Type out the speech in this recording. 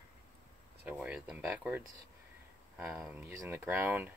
So I wired them backwards. Using the ground.